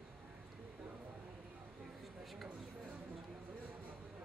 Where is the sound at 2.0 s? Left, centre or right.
Centre.